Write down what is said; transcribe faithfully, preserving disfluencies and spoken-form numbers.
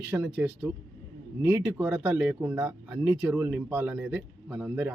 చేస్తూ నీటి కొరత లేకుండా అన్ని చెరువులు నింపాలనేదే మనందరి.